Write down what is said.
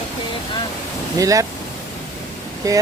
มีแรด